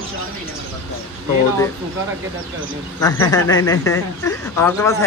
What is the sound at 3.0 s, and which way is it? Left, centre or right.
Speech, centre.